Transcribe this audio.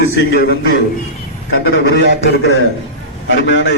இங்கே வந்து கண்டன உரையாற்ற இருக்கிற அருமையான.